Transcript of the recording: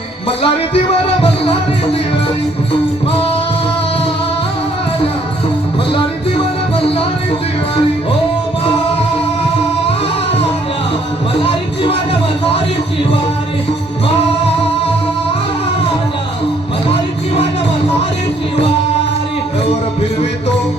मल्हारी दिवार, मल्हारी दिवारी, माझ्या मल्हारी दिवार, मल्हारी दिवारी. ओ माझ्या मल्हारीची वारी, मल्हारीची वारी, माझ्या मल्हारीची वारी, मल्हारीची वारी. डवर फिरवितो.